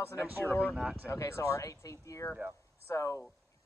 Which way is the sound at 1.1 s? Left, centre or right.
Left.